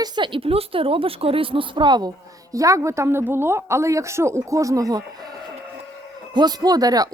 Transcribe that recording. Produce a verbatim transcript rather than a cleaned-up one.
І плюс ти робиш корисну справу. Як би там не було, але якщо у кожного господаря.